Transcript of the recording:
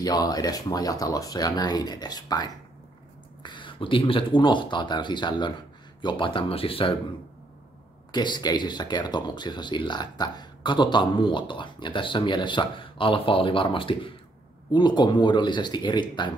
Edes majatalossa ja näin edespäin. Mutta ihmiset unohtaa tämän sisällön jopa tämmöisissä keskeisissä kertomuksissa sillä, että katsotaan muotoa. Ja tässä mielessä Alfa oli varmasti ulkomuodollisesti erittäin